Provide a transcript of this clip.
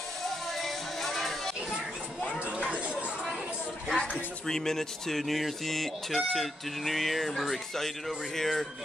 It's 3 minutes to New Year's Eve, to the New Year, and we're excited over here.